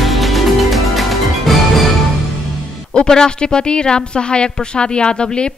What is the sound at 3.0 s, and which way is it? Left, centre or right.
A woman's voice, centre.